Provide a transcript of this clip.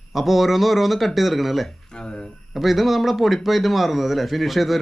അപ്പോൾ ഓരോന്ന് ഓരോന്ന് കട്ട് ചെയ്തെടുക്കണം അല്ലേ? അതെ. അപ്പോൾ ഇത് നമ്മുടെ പൊടിപ്പായിട്ട് മാറുന്നത് അല്ലേ, ഫിനിഷ് ചെയ്ത്.